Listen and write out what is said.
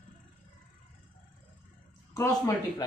Cross multiply.